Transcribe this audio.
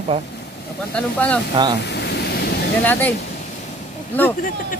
Pa. Pantalon pa, no? Ah. Tignan natin. Tatlo.